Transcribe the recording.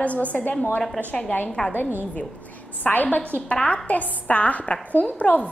Você demora para chegar em cada nível. Saiba que para atestar, para comprovar